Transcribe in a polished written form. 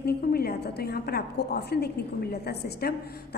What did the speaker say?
देखने को मिल जाता है। तो यहाँ पर आपको ऑप्शन देखने को मिल जाता है सिस्टम। तो